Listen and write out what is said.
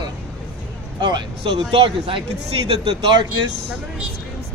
All right, so the darkness. I can see that the darkness.